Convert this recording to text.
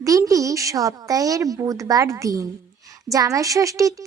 দিনটি সপ্তাহের বুধবার দিন। জামাই ষষ্ঠীর।